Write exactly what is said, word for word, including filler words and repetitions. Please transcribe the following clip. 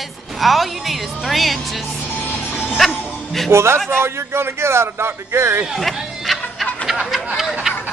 All you need is three inches. Well, that's all you're gonna get out of Doctor Gary.